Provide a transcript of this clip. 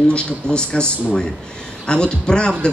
Немножко плоскостное. А вот правда.